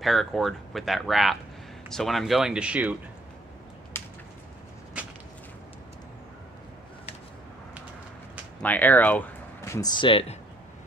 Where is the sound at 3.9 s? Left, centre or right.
Centre.